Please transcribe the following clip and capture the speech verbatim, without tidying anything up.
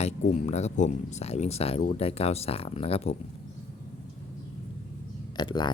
กลุ่มนะครับผมสายวิ่งสายรูดได้ เก้าสิบสาม นะครับผม แอดไลน์.